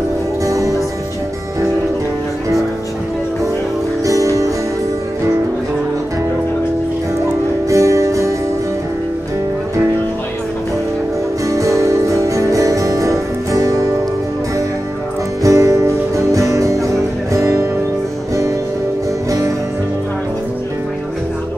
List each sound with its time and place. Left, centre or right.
4.0 s music: right
7.7 s music: right
11.4 s music: right
15.4 s music: right